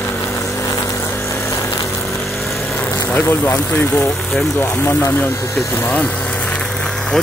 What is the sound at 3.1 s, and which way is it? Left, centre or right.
Speech, left.